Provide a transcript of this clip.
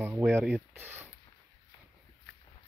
Where it.